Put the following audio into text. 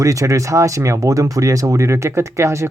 우리 죄를 사하시며 모든 불의에서 우리를 깨끗게 하실.